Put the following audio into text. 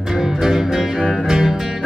(no speech)